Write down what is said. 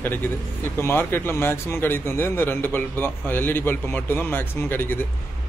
கிடைக்குது. இப்போ மார்க்கெட்டில் மேக்ஸிமம் கிடைக்குது வந்து இந்த ரெண்டு பல்பு தான். எல்இடி பல்பு மட்டும்தான் மேக்ஸிமம் கிடைக்குது.